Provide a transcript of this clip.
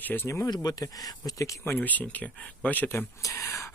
Величезні, можуть бути ось такі манюсінькі. Бачите?